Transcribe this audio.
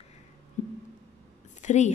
3.